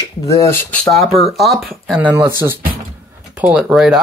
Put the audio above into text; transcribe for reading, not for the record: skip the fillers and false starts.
This stopper up, and then let's just pull it right out.